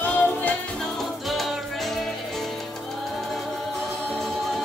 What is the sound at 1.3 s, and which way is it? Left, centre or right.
Music, centre.